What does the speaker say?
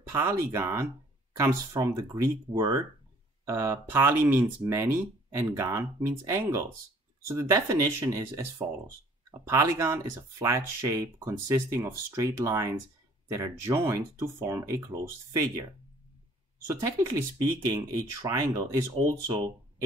Polygon comes from the Greek word poly means many and gon means angles. So the definition is as follows. A polygon is a flat shape consisting of straight lines that are joined to form a closed figure. So technically speaking, a triangle is also